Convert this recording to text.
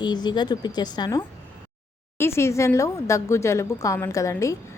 ఈజీగా చూపించేస్తాను. ఈ సీజన్లో దగ్గు జలుబు కామన్ కదండి.